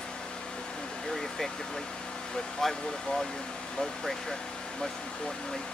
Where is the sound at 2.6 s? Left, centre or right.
Centre.